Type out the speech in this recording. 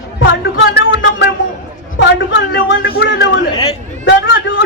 పండుకొనే ఉన్నాం మేము. పండుకొని లేవని కూడా లేవలే. దర్వాజ.